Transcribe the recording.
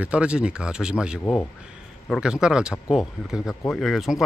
떨어지니까 조심하시고, 이렇게 손가락을 잡고 이렇게 잡고 여기 손가락.